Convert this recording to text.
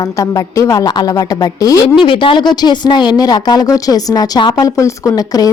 ప్రాంతం బట్టి, వాళ్ళ అలవాటు బట్టి. ఎన్ని విధాలుగా చేసినా, ఎన్ని రకాలుగా చేసినా చేపల పులుసుకున్న క్రేజ్.